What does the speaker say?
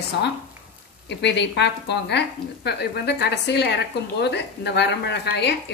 இப்போ இதை பார்த்துக்கோங்க. இப்போ வந்து கடைசியில் இறக்கும்போது இந்த வரமிளகாயை.